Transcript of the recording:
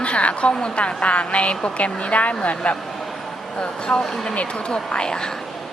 หาข้อมูลต่างๆ ในโปรแกรมนี้ได้เหมือนแบบ เข้าอินเทอร์เน็ตทั่ว ๆ ไปอะค่ะ